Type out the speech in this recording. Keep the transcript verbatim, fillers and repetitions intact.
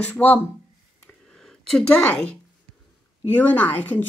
One. Today, you and I can